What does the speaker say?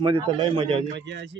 मध्ये तर लय मजा आली.